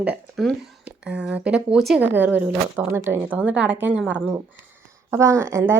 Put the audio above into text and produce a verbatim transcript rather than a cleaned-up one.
പിന്നെ പൂച്ചയൊക്കെ കയറി വരുമല്ലോ തുറന്നിട്ട് കഴിഞ്ഞാൽ. തുറന്നിട്ട് അടയ്ക്കാൻ ഞാൻ മറന്നു പോകും. അപ്പോൾ എന്തായാലും.